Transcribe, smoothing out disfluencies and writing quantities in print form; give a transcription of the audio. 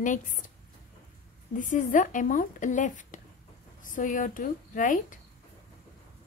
Next, this is the amount left. So you have to write.